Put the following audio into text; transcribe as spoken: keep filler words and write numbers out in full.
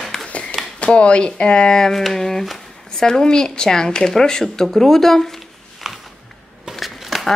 Poi ehm, salumi, c'è anche prosciutto crudo.